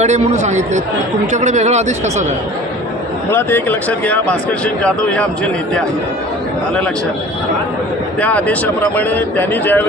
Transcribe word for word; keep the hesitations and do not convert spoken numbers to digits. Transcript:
म्हणून सांगितले, तुमच्याकडे वेगळा आदेश कसा काय? मुळात एक लक्षात घ्या, भास्कर शेठ जाधव हे आमचे नेते आहेत, आलं लक्षात? त्या आदेशाप्रमाणे त्यांनी ज्यावेळी.